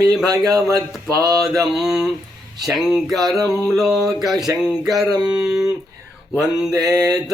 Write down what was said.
ಭಗವತ್ಪಾದಂ ಶಂಕರಂ ಲೋಕಶಂಕರಂ Vande.